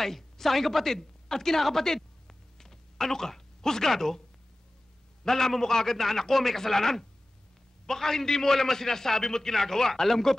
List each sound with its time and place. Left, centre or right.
0.0 s a woman's voice: centre
5.2 s a man's voice: centre